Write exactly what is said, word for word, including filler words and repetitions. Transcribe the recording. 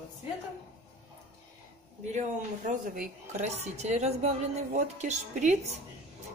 Цвета. Берем розовый краситель, разбавленный в водке, шприц.